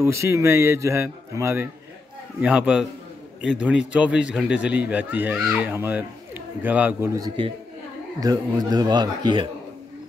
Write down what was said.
उसी में ये जो है हमारे यहाँ पर एक धुनी 24 घंटे चली जाती है। ये हमारे गरा गोलू जी के दरबार की है।